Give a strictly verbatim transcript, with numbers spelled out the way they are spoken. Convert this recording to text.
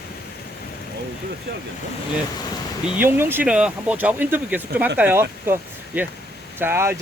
어우, 그래, 씨알 괜찮아. 예. 이용용 씨는 한번 저하고 인터뷰 계속 좀 할까요? 그, 예. 자, 이제.